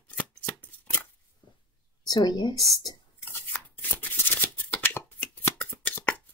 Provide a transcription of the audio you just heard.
Co jest?